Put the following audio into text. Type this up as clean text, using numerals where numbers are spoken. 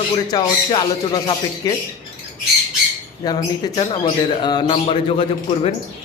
করে চাওয়া হচ্ছে আলোচনা সাপেক্ষে। যারা নিতে চান আমাদের নাম্বারে যোগাযোগ করবেন।